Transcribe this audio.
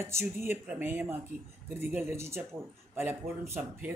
ച്യുതിയെ പ്രമേയമാക്കി കൃതികൾ രചിച്ചപ്പോൾ പലപ്പോഴും സഭ്യ.